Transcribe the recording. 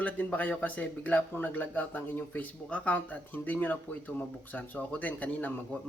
Gulat din ba kayo kasi bigla pong nag-log out ang inyong Facebook account at hindi nyo na po ito mabuksan? So ako din kanina.